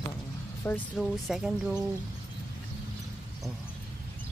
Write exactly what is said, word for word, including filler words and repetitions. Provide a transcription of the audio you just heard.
Oo. First row, second row. Oh.